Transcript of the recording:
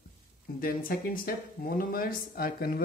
Then second step, monomers are converted.